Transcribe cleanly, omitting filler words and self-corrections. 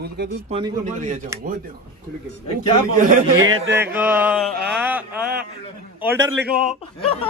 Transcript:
दूध का दूध, पानी का पानी। वो देखो क्या ये देखो, ऑर्डर लिखवाओ।